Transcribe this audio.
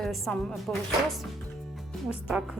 Сам пилосос. Ось так.